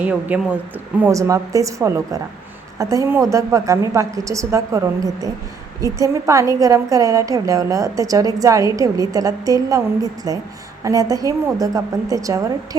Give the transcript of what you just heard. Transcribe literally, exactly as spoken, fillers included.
योग्य मोज मोजमाप तेच फॉलो करा. आता हे मोदक बघा, मी बाकीचेसुद्धा करून घेते. इथे मी पाणी गरम करायला ठेवल्यावर त्याच्यावर एक जाळी ठेवली, त्याला तेल लावून घेतलं आहे आणि आता हे मोदक आपण त्याच्यावर ठेव.